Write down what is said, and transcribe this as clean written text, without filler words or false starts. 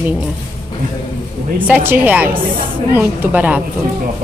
R$ 7. Muito barato.